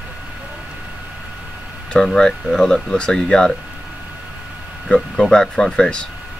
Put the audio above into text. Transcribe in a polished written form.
Turn right. Hold up. It looks like you got it. Go back front face.